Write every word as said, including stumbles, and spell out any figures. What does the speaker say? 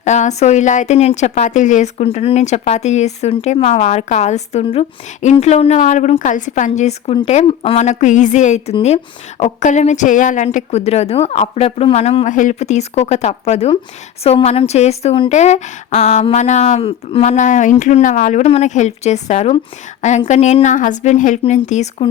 So ఇలా అయితే నేను చపాతీలు చేసుకుంటున్నాను. నేను చపాతీ చేస్తుంటే మా వారు కాలుస్తుండ్రు. ఇంట్లో ఉన్న వాళ్ళు కూడా కలిసి పని చేసుకుంటే మనకు ఈజీ అవుతుంది. ఒక్కళ్ళమే చేయాలంటే కుదరదు. అప్పుడప్పుడు మనం హెల్ప్ తీసుకోక తప్పదు. సో మనం చేస్తూ ఉంటే మన మన ఇంట్లో ఉన్న వాళ్ళు కూడా మనకు హెల్ప్ చేస్తారు. ఇంకా నేను నా హస్బెండ్ హెల్ప్ నేను తీసుకుంటాను.